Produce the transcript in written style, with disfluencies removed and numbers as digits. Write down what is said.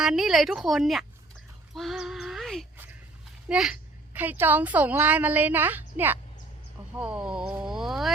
ณนี้เลยทุกคนเนี่ย ว้าย เนี่ย ใครจองส่งไลน์มาเลยนะ เนี่ย โอ้โห